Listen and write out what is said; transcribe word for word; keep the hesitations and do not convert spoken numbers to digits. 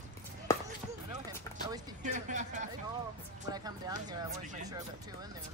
I know him. I always keep two in there. When I come down here, I always make sure I've got two in there.